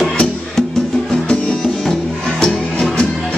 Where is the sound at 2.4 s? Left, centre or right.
Centre.